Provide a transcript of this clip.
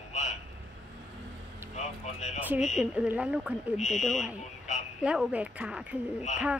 ชีวิตอื่นๆและลูกคนอื่นไปด้วย และอุเบกขาคือถ้า